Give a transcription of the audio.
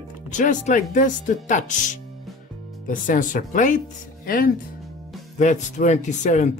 Just like this to touch the sensor plate, and that's 27.